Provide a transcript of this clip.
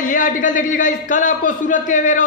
ये आर्टिकल देख लीजिएगा, कल आपको सूरत के वेयर।